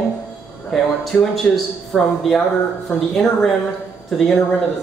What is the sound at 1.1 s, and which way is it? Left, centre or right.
Speech, left.